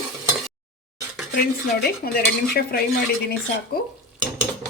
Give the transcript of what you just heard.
Friends ನೋಡಿ, ಒಂದೆರಡು ನಿಮಿಷ ಫ್ರೈ ಮಾಡಿದ್ದೀನಿ, ಸಾಕು.